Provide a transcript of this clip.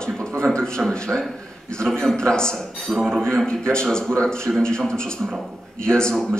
Pod wpływem tych przemyśleń i zrobiłem trasę, którą robiłem pierwszy raz w górach w 1976 roku. Jezu,